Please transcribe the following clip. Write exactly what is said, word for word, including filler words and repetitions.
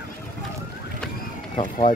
Thợ phai.